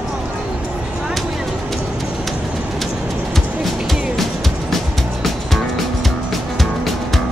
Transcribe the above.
It's cute.